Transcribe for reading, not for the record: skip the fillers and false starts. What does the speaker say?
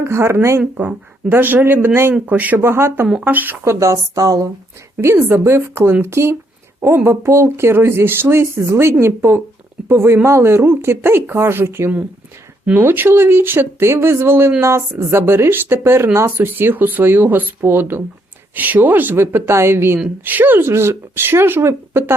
Гарненько да жалібненько, що багатому аж шкода стало. Він забив клинки, оба полки розійшлись, злидні повиймали руки та й кажуть йому: "Ну, чоловіче, ти визволив нас, забери ж тепер нас усіх у свою господу". "Що ж ви, — питає він, — що ж ви, — питає.